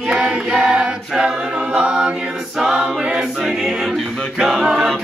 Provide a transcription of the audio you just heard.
Yeah, yeah, traveling along, hear the song we're singing. Come on.